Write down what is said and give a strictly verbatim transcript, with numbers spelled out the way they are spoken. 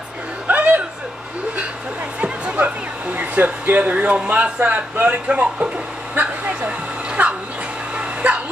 I'm innocent. Pull yourself together. You're on my side, buddy. Come on. Now, now, now.